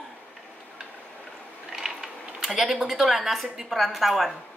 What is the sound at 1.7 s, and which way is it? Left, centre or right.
A woman's voice, centre.